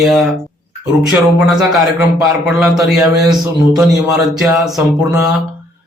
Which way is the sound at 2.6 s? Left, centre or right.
Centre.